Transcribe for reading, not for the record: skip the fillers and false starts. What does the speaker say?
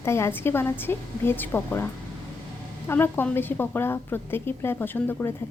তাই আজকে বানাচ্ছি ভেজ পকোড়া। আমরা কম বেশি পকোড়া প্রত্যেকেই প্রায় পছন্দ করে থাকি।